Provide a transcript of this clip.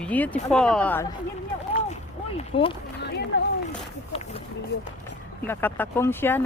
Beautiful. Oh. Uy, Oh, ayan na oh. Nakatakong siya.